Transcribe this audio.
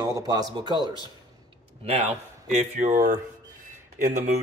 All the possible colors. Now, if you're in the mood